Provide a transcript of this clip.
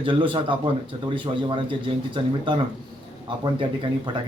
जल्लोषात आपण छत्रपती शिवाजी महाराजांच्या जयंतीच्या निमित्तानं आपण त्या ठिकाणी फटाके.